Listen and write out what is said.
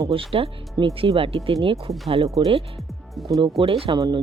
মগজটা মিক্সির বাটিতে নিয়ে খুব ভালো করে গুঁড়ো করে সামান্য।